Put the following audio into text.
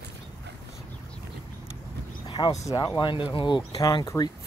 House is outlined in a little concrete